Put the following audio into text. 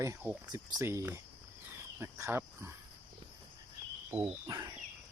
2564 นะครับ ปลูก